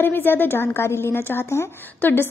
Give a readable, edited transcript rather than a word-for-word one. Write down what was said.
में ज्यादा जानकारी लेना चाहते हैं तो।